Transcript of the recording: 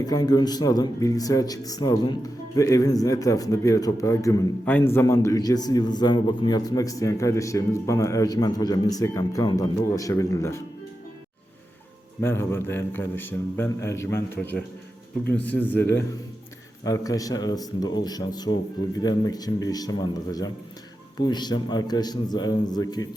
Ekran görüntüsünü alın, bilgisayar çıktısını alın ve evinizin etrafında bir yere toprağa gömün. Aynı zamanda ücretsiz yıldızlama bakımı yaptırmak isteyen kardeşlerimiz bana Ercüment Hocam Instagram kanalından da ulaşabilirler. Merhaba değerli kardeşlerim, ben Ercüment Hoca. Bugün sizlere arkadaşlar arasında oluşan soğukluğu gidermek için bir işlem anlatacağım. Bu işlem arkadaşınızla aranızdaki